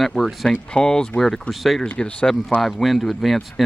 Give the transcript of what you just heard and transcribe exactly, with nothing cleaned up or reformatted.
Network Saint Paul's, where the Crusaders get a seven five win to advance.